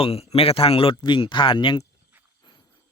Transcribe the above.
แม้กระทั่งรถวิ่งผ่านยัง